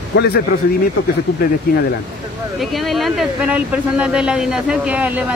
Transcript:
¿Cuál es el procedimiento que se cumple de aquí en adelante? De aquí en adelante espera el personal de la DINASED que.